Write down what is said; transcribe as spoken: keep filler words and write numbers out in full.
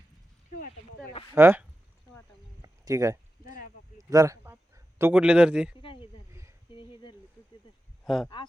ठेव आता मोबाईल. हां. ठेव आता मोबाईल. ठीक आहे. धरा आपापली. जरा तू कुठली धरती? हे काय, हे धरली हिने, हे धरली, तू ते धर. हां.